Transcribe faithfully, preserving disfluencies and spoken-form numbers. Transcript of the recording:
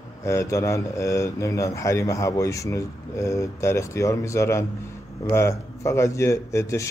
دارن نمی‌دونم حریم هواییشون رو در اختیار می‌ذارن و فقط یه عده.